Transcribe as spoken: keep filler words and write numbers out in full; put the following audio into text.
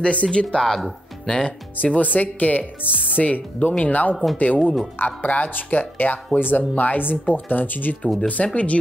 Desse ditado, né? Se você quer ser, dominar o conteúdo, a prática é a coisa mais importante de tudo. Eu sempre digo.